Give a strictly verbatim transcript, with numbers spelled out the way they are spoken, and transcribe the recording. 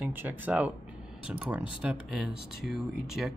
Thing checks out. This important step is to eject.